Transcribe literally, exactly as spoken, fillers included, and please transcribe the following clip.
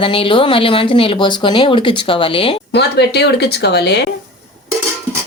నీళ్ళు మళ్ళీ మంచి నీళ్ళు పోసుకొని ఉడికించుకోవాలి. మూత పెట్టి ఉడికించుకోవాలి.